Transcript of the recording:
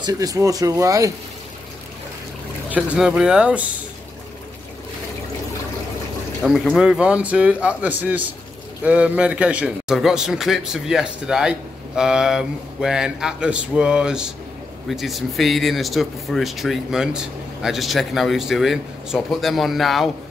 Tip this water away. Check there's nobody else. And we can move on to Atlas's medication. So I've got some clips of yesterday when Atlas was, we did some feeding and stuff before his treatment. I just checking how he was doing. So I'll put them on now.